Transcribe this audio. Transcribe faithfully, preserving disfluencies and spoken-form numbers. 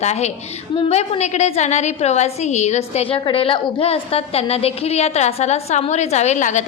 आहे. मुंबई पुणेकडे जाणारी प्रवासीही रस्त्याच्या कडेला उभे असतात, त्यांना देखील या त्रासाला सामोरे जावे लागत.